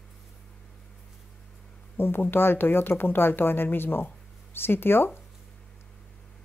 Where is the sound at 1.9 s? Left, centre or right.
Left.